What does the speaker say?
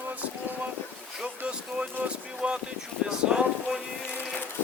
Слова, щоб достойно оспівати чудеса Твої.